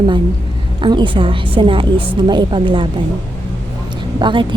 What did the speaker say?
Naman ang isa sa nais na maipaglaban. Bakit?